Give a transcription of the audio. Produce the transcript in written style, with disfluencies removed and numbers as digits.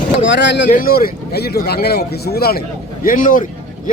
800 കൈയിട്ട് നോക്ക്, അങ്ങനെ നോക്ക്, സൂതാണ്. 800.